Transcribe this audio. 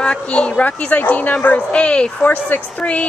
Rocky's ID number is A463.